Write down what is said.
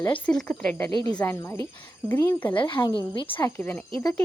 Silk ಥ್ರೆಡ್ಡಲ್ಲಿ design ಮಾಡಿ green colour hanging beads ಹಾಕಿದ್ದೇನೆ. ಇದಕ್ಕೆ.